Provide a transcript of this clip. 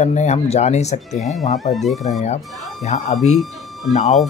करने हम जा नहीं सकते हैं। वहाँ पर देख रहे हैं आप, यहाँ अभी नाव।